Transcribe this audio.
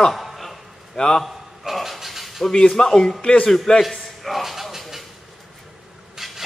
Da. Ja. Og vis meg ordentlig suplex.